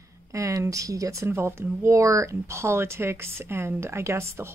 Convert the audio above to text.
And he gets involved in war and politics, and I guess the